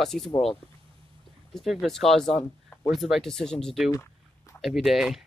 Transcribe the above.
Sees the world. This paper is caused on what is the right decision to do every day.